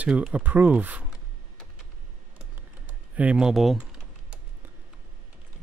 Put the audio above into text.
To approve a mobile.